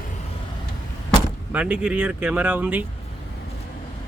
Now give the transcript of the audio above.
బండికి rear camera ఉంది.